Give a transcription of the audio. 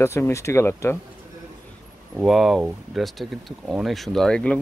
আছে মিষ্টি কালারটা। ওয়াও, ড্রেসটা কিন্তু অনেক সুন্দর। আর এগুলো।